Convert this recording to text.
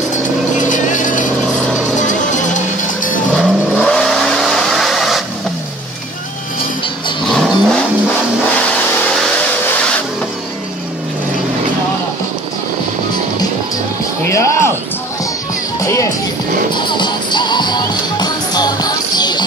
Cuidado. Oye.